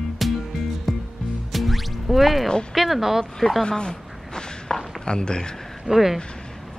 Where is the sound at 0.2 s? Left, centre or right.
Centre.